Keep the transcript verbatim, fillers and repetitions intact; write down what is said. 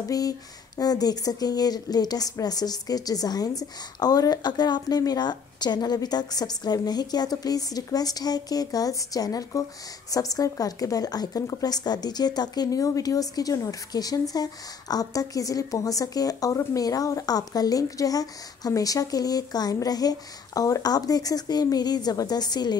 सभी देख सकें ये लेटेस्ट ब्रेसलेट्स के डिज़ाइंस। और अगर आपने मेरा चैनल अभी तक सब्सक्राइब नहीं किया तो प्लीज़ रिक्वेस्ट है कि गर्ल्स चैनल को सब्सक्राइब करके बेल आइकन को प्रेस कर दीजिए ताकि न्यू वीडियोस की जो नोटिफिकेशंस हैं आप तक इजीली पहुंच सके और मेरा और आपका लिंक जो है हमेशा के लिए कायम रहे। और आप देख सकते हैं मेरी ज़बरदस्त सी।